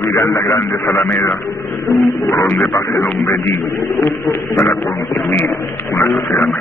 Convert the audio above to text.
Abrirán las grandes alamedas por donde pase el hombre libre para construir una sociedad mejor.